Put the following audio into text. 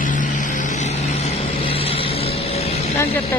นั่นจะเป็น